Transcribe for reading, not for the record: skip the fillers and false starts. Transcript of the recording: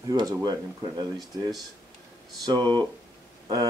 Who has a working printer these days? So.